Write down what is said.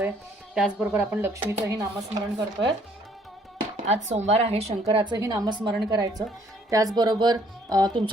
त्याचबरोबर आपण लक्ष्मीचंही नामस्मरण करतोय. आज सोमवार आहे, शंकराचंही नामस्मरण करायचं. त्याचबरोबर तुमच्या.